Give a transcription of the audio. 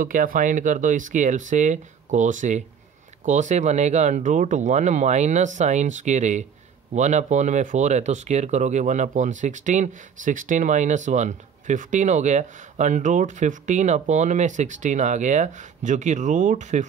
तो क्या फाइंड कर दो इसकी हेल्प से, कोस ए। कोस ए बनेगा under root 1 minus sine square A, 1 upon में 4 है तो स्क्वायर करोगे 1 upon 16, 16 minus 1 15 हो गया, under root 15 upon में 16 आ गया, जो कि रूट।